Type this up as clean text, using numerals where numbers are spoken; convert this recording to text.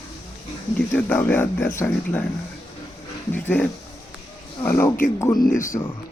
गीतेत 10व्या अध्यायात सांगितलं आहे ना, जिथे अलौकिक गुण दिसतो.